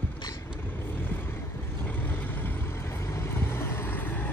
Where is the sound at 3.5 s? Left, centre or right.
Left.